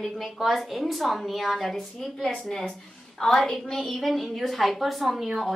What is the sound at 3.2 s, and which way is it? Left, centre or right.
Speech, centre.